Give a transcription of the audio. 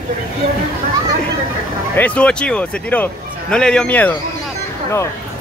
Estuvo chivo, se tiró. ¿No le dio miedo? No.